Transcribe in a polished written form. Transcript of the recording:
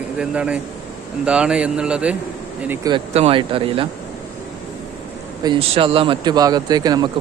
ഇതെന്താണ് എന്നുള്ളത് എനിക്ക് വ്യക്തമായിട്ടറിയില്ല. അപ്പം ഇൻഷാ അല്ലാഹ് മറ്റു ഭാഗത്തേക്ക് നമുക്ക്.